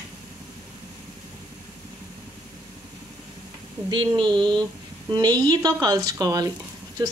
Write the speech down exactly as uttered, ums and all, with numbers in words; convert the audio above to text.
దీన్ని నెయ్యితో కాల్చుకోవాలి.